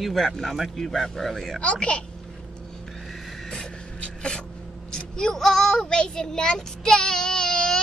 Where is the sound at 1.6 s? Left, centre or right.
Left.